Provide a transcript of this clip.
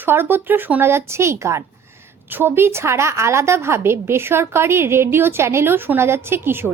সর্বত্র শোনা যাচ্ছে এই গান। ছবি ছাড়া আলাদাভাবে বেসরকারি রেডিও চ্যানেলেও শোনা যাচ্ছে কিশোরী।